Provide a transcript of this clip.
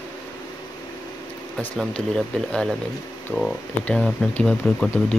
আসলামতু লিরাব্বিল আলামিন। তো এটা আপনার কীভাবে প্রয়োগ করতে হবে?